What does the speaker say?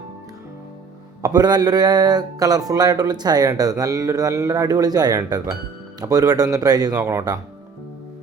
അപ്പോൾ ഒരു നല്ലൊരു കളർഫുള്ളായിട്ടുള്ള ചായ കേട്ടത്, നല്ലൊരു അടിപൊളി ചായ കേട്ടത്. അപ്പോൾ ഒരു വട്ടം ഒന്ന് ട്രൈ ചെയ്ത് നോക്കണം കേട്ടോ.